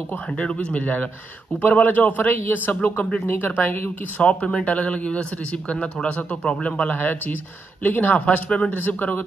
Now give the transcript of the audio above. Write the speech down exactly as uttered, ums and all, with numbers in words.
को hundred rupees मिल जाएगा। ऊपर वाला जो ऑफर है ये सब लोग कंप्लीट नहीं कर पाएंगे क्योंकि सौ पेमेंट अलग अलग यूजर से रिसीव करना थोड़ा सा तो प्रॉब्लम वाला है चीज़, लेकिन हाँ first payment receive करोगे।